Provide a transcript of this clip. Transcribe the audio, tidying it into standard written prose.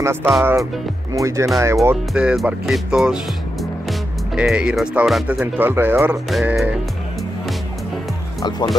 Está muy llena de botes, barquitos y restaurantes en todo alrededor. Al fondo.